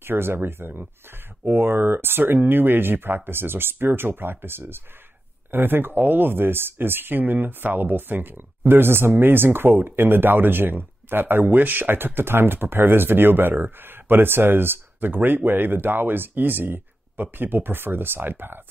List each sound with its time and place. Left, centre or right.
0.0 s speech: right